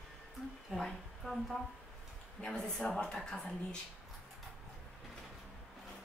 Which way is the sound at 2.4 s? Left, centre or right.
Centre.